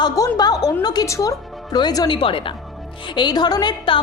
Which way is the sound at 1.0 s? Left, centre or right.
Left.